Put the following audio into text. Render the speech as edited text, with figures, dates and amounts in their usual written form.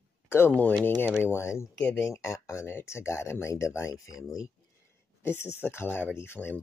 Good morning, everyone. Giving honor to God and my divine family. This is the Clarity Flame.